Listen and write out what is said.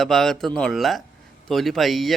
ഭാഗത്തു നിന്നുള്ള തൊലി പയ്യെ.